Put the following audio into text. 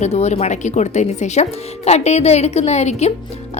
ഇതുപോലെ മടക്കി കൊടുത്തതിന് ശേഷം കട്ട് ചെയ്ത് എടുക്കുന്നതായിരിക്കും.